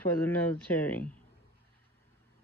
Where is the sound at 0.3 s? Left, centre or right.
Centre.